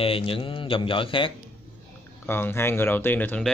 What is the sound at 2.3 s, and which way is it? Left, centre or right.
Speech, centre.